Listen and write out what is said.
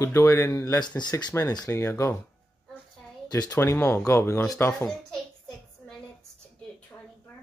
We'll do it in less than 6 minutes, Lilia. Go. Okay. Just 20 more. Go. We're going to start from... It doesn't take 6 minutes to do 20 burpees.